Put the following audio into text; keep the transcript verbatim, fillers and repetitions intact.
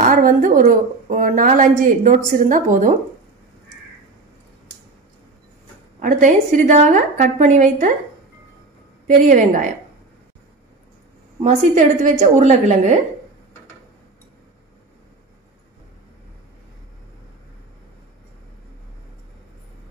சாறு வந்து ஒரு நாலஞ்சு டொட்ஸ் இருந்தால் போதும். அடுத்து சிறிதாக கட் பண்ணி வைத்த பெரிய வெங்காயம், மசித்து எடுத்து வச்ச உருளைக்கிழங்கு,